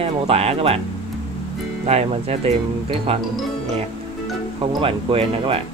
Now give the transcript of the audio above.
Mô tả các bạn. Đây mình sẽ tìm cái phần nhạc không có bản quyền này các bạn.